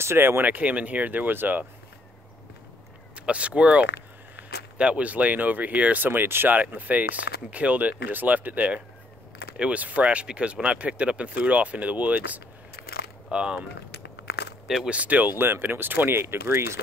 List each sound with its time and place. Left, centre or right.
0.0 s speech: right
3.2 s speech: right
13.3 s a sound: centre
14.9 s speech: right